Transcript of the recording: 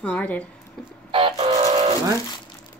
Oh, I did. What?